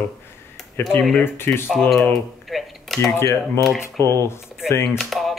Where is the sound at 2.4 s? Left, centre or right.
Centre.